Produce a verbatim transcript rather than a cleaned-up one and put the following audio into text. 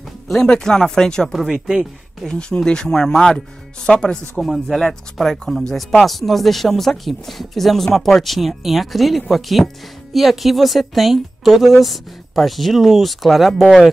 Lembra que lá na frente eu aproveitei que a gente não deixa um armário só para esses comandos elétricos para economizar espaço? Nós deixamos aqui. Fizemos uma portinha em acrílico aqui e aqui você tem todas as partes de luz, clarabóia,